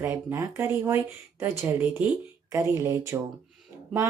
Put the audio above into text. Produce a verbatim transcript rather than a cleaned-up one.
ના કરી હોય તો જલ્દીથી કરી લેજો. મા.